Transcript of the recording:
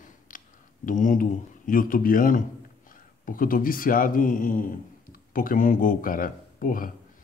Do mundo youtubiano, porque eu tô viciado em Pokémon GO, cara. Porra.